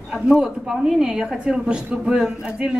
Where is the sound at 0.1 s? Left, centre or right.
Centre.